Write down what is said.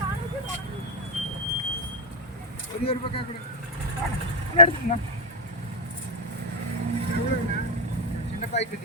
ஒரு பக்கம் கூட. எடுத்துக்கண்ணா. எவ்வளோண்ணா? சின்ன பாக்கெட்.